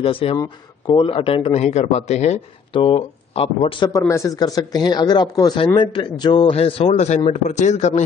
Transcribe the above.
वजह से हम कॉल अटेंड नहीं कर पाते हैं, तो आप व्हाट्सएप पर मैसेज कर सकते हैं। अगर आपको असाइनमेंट जो है sold assignment purchase करनी।